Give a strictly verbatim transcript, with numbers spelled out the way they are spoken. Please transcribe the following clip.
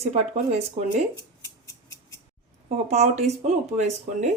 పట్టుకొని వేసుకోండి. ఒక పావు టీ స్పూన్ ఉప్పు వేసుకోండి.